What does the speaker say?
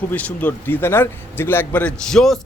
খুবই সুন্দর ডিজাইনার, যেগুলো একবারে জোস।